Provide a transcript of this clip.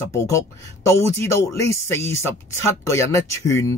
部曲，導致到呢47個人咧全。